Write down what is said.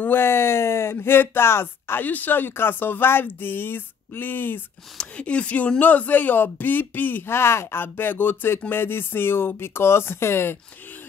When haters, are you sure you can survive this? Please, if you know say your BP high, abeg go take medicine o, because.